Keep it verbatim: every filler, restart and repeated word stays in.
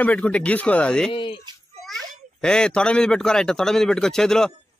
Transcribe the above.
పెట్టుకుంటే గీసుకోదా అది? ఏ తొడ మీద పెట్టుకోరా, ఇట్లా తొడ మీద పెట్టుకో చేతిలో.